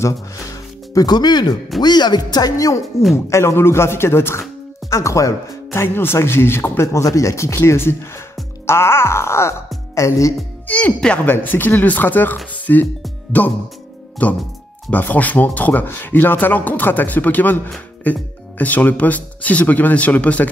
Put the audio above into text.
Ça. Peu commune, oui, avec Tygnon. Ouh, elle en holographique, elle doit être incroyable. Tygnon, c'est vrai que j'ai complètement zappé. Il y a Kiklé aussi. Ah, elle est hyper belle. C'est qui l'illustrateur? C'est Dom. Dom. Bah franchement, trop bien. Il a un talent contre-attaque. Ce Pokémon est sur le poste. Si ce Pokémon est sur le poste.